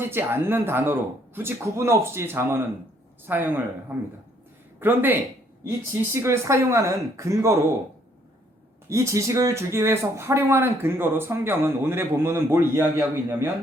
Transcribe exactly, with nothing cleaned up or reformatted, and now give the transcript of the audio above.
않는 단어로 굳이 구분 없이 잠언은 사용을 합니다. 그런데 이 지식을 사용하는 근거로, 이 지식을 주기 위해서 활용하는 근거로 성경은 오늘의 본문은 뭘 이야기하고 있냐면